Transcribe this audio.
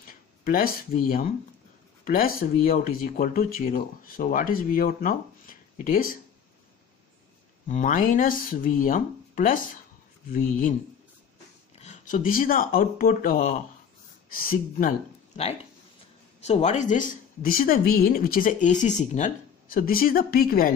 Plus Vm plus V out is equal to 0. So what is V out now? It is minus Vm plus V in. So this is the output signal, right? So what is this? This is the V in, which is a AC signal. So this is the peak value.